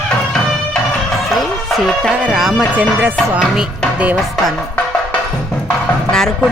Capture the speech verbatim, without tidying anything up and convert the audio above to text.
Shri Sitaramachandra Swamy Devasthanam. నరకుడు.